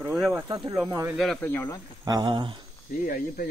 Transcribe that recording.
Produce bastante, lo vamos a vender a Peña Blanca. Ah. Sí, ahí en Peña.